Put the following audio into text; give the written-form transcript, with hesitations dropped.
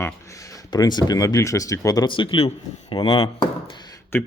В принципі, на більшості квадроциклів вона.